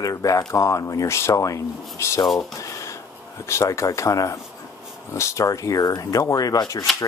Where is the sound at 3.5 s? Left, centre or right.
Left.